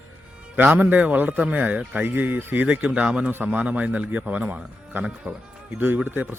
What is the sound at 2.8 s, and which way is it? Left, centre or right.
A man's voice, right.